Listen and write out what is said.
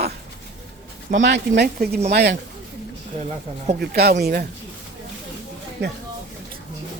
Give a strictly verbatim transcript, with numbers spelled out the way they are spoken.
มาม่ากินไหมเคยกินมาม่ายัง เคยลักษณะ หกจุดเก้ามีนะ เนี่ย